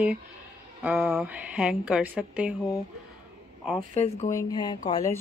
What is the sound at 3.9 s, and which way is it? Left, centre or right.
Speech, centre.